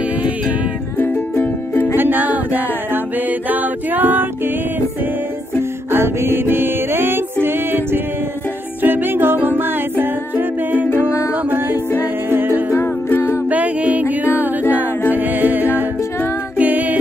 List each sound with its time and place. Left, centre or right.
0.9 s music: left
2.0 s music: right
5.6 s music: right
12.0 s music: right
12.7 s music: left
13.5 s music: right
14.0 s music: left
14.7 s music: right